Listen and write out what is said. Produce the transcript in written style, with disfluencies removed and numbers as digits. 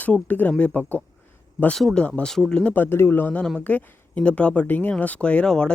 ரூட்டுக்கு ரொம்ப பக்கம். Bus route தான். பஸ் ரூட்லேருந்து 10 அடி உள்ளே வந்தால் நமக்கு இந்த ப்ராப்பர்ட்டிங்க நல்லா ஸ்கொயராக வட.